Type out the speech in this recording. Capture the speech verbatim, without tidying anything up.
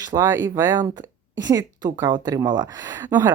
Івент і тука отримала. Ну, гаразд.